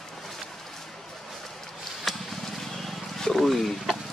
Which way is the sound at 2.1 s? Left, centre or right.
Centre.